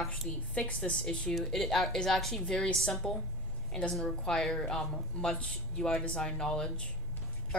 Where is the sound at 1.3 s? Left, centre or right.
Centre.